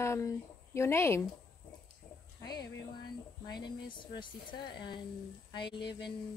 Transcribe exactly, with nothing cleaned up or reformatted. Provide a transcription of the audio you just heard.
Um, your name? Hi everyone, my name is Rosita and I live in